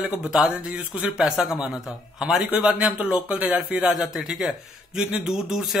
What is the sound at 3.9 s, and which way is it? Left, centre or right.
Speech, centre.